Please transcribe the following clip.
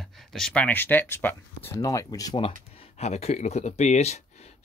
The Spanish Steps, but tonight we just want to have a quick look at the beers.